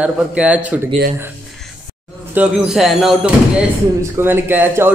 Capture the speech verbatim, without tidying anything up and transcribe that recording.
पर कैच छूट गया है। तो अभी हुसैन आउट हो गया, इसको मैंने कैच आउट।